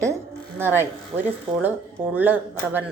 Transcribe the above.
നിറയും. ഒരു spool full ribbon.